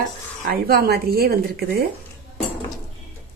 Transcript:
அல்வா மாதிரியே வந்திருக்குது.